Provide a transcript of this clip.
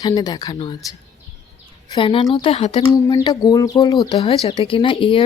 এখানে দেখানো আছে। ফেনানোতে হাতের মুভমেন্টটা গোল গোল হতে হয়, যাতে কিনা এয়ার।